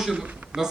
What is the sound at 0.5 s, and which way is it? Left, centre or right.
Speech, right.